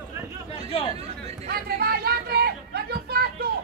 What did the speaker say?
Andre, vai, Andre! L'abbiamo fatto!